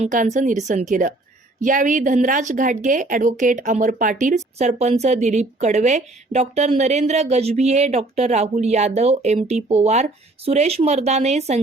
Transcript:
शंकांचं निरसन केलं. यावेळी धनराज घाटगे, ॲडव्होकेट अमर Patil, sarpanch Dilip कडवे, doctor Narendra Gajbhiye, doctor Rahul Yadav, MT Powar, Suresh Mardane, Sanjay.